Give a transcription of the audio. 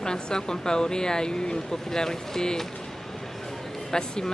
François Compaoré a eu une popularité pas si.